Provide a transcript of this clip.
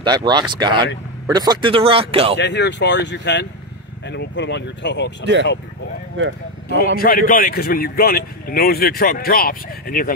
That rock's gone. Where the fuck did the rock go? Get here as far as you can, and we'll put them on your tow hooks and I'll help you pull up. Yeah. Don't try to gun it, because when you gun it, the nose of the truck drops, and you're going to